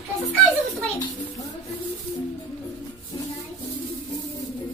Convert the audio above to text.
Соскальзывают, смотри.